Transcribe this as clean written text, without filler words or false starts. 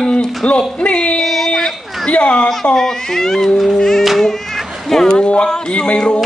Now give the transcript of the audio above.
หลบหนี อย่าต่อสู้ พวกที่ไม่รู้